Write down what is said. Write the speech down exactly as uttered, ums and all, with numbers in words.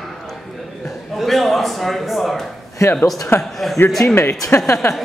Oh, Bill, I'm sorry, Bill. Yeah, Bill Stark, your teammate.